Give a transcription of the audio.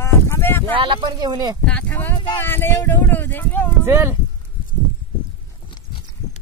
याला पण घेऊन ये. आता बाबा आलं, एवढं उडवू दे. चल.